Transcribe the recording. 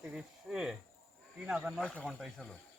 3900 ঘন্টা হয়েছিল।